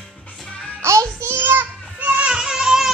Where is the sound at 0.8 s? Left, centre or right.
Right.